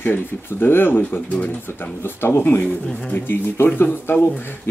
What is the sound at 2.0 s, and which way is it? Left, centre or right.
Speech, left.